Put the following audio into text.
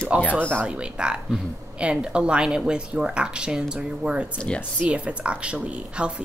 To also evaluate that and align it with your actions or your words and see if it's actually healthy.